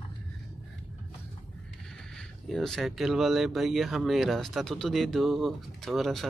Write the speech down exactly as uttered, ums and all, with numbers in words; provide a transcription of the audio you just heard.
ये साइकिल वाले भैया, हमें रास्ता तो, तो दे दो थोड़ा सा।